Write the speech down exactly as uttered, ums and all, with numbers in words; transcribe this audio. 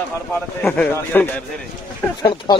پھڑ پھڑ تے سنتالی والے گئے بتھیرے۔